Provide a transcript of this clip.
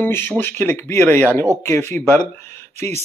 مش مشكلة كبيرة يعني، okay في برد، في.